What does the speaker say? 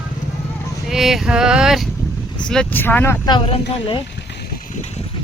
ते हर असलं छान वातावरण झालंय.